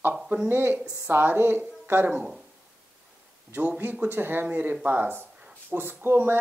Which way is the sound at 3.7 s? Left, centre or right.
Right.